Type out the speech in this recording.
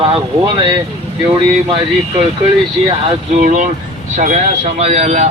भाग होऊ नये एवढी माझी कळकळीची हात जोडून सगळ्या समाजाला.